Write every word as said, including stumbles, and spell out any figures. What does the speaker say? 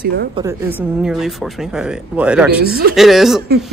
See that? But it is nearly four twenty-five. Well, it, it actually is. It is.